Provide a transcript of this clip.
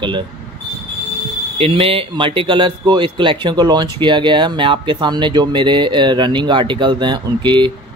Colour. इनमें multi colours को इस कलेक्शन को लॉन्च किया गया है। मैं आपके सामने जो मेरे रनिंग आर्टिकल्स हैं उनकी